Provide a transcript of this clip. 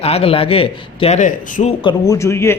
આગ લાગે ત્યારે શું કરવું જોઈએ?